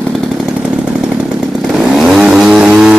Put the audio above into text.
(no speech)